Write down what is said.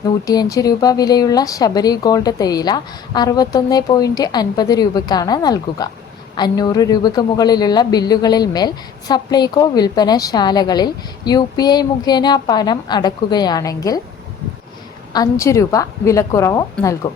105 രൂപ വിലയുള്ള ശബരി ഗോൾഡ് തേയില 61.50 രൂപയ്ക്കാണ് നൽകുക. 500 രൂപയ്ക്ക് മുകളിലുള്ള ബില്ലുകളിൽ മേൽ സപ്ലൈകോ വിൽപ്പനശാലകളിൽ UPI മുഖേന പണം അടക്കുകയാണെങ്കിൽ 5 രൂപ വിലക്കുറവും നൽകും.